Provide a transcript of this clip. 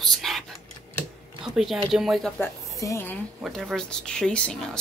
Snap. Hope I didn't wake up that thing, whatever's chasing us.